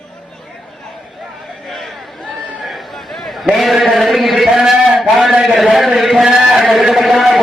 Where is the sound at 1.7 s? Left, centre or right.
Centre.